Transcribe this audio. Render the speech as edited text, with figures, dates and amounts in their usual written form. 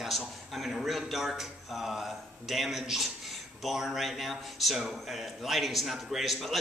Castle. I'm in a real dark, damaged barn right now, so lighting's not the greatest, but